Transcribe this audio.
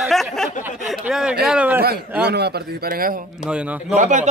Mira, claro, Juan, ¿y vos no vas a participar en eso? No, yo no. No, no.